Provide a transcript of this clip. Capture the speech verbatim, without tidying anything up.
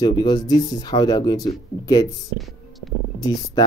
Because this is how they are going to get this.